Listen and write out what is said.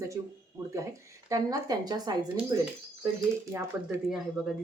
मूर्ती आहे त्यांना त्यांच्या साईजने मिळेल. तर हे या पद्धतीने आहे बघा.